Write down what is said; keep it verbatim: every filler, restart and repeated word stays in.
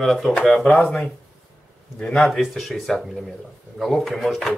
Лоток Г-образный, длина двести шестьдесят миллиметров. Головки можете